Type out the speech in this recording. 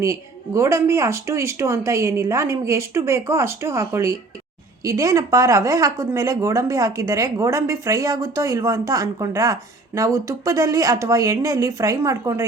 ಗೋಡಂಬಿ ಅಷ್ಟು ಇಷ್ಟು ಅಂತ ಏನಿಲ್ಲ, ನಿಮ್ಗೆ ಎಷ್ಟು ಬೇಕೋ ಅಷ್ಟು ಹಾಕೊಳ್ಳಿ. ಇದೇನಪ್ಪ ರವೆ ಹಾಕಿದ್ಮೇಲೆ ಗೋಡಂಬಿ ಹಾಕಿದರೆ ಗೋಡಂಬಿ ಫ್ರೈ ಆಗುತ್ತೋ ಇಲ್ವೋ ಅಂತ ಅಂದ್ಕೊಂಡ್ರಾ? ನಾವು ತುಪ್ಪದಲ್ಲಿ ಅಥವಾ ಎಣ್ಣೆಯಲ್ಲಿ ಫ್ರೈ ಮಾಡಿಕೊಂಡ್ರೆ.